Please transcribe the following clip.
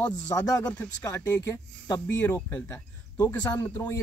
बहुत ज़्यादा अगर थ्रिप्स का अटैक है तब भी ये रोग फैलता है। तो किसान मित्रों, ये